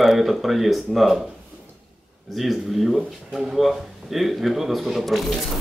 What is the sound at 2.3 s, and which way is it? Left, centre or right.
A man's voice, centre.